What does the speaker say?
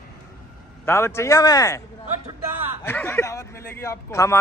दावत चाहिए हमें? दावत मिलेगी आपको।